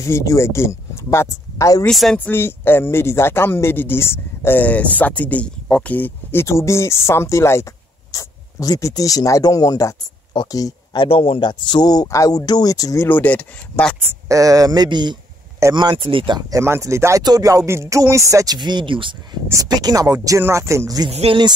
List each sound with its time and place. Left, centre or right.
0.0 s speech: left
1.9 s speech: centre
2.1 s speech: left
6.4 s speech: left
8.1 s speech: left
10.3 s a man's voice: left
13.0 s speech: left
14.3 s speech: right
16.4 s speech: right
17.2 s speech: right
18.6 s speech: right
19.5 s speech: right
21.3 s speech: right